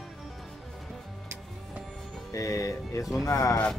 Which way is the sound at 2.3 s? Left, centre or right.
Left.